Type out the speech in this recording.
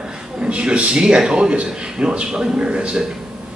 And she goes, see, I told you. I said, you know, it's really weird. I said,